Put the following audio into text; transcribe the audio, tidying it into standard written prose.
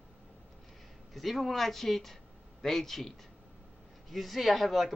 Because even when I cheat, they cheat. You can see I have like a